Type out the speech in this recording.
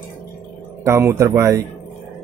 Kamu terbaik.